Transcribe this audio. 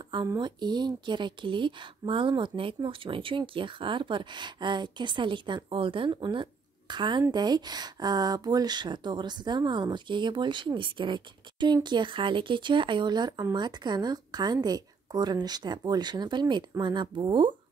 Ammo eng kerakli ma'lumotni aytmoqchiman, chunki har bir kasallikdan oldin uni qanday bo'lishi to'g'risida ma'lumotga ega bo'lishingiz kerak. Chunki haligacha ayollar matkani qanday ko'rinishda bo'lishini bilmaydi. Mana bu.